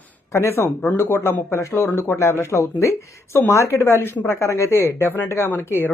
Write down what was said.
కనీసం 2 కోట్ల 30 లక్షలు, 2 కోట్ల 50 లక్షలు అవుతుంది. So market valuation ప్రకారంగా అయితే డెఫినెట్గా మనకి